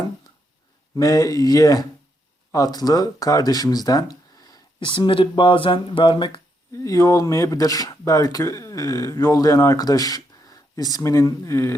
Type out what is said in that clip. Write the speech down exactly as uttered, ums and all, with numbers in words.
M Y adlı kardeşimizden. İsimleri bazen vermek iyi olmayabilir. Belki e, yollayan arkadaş isminin e,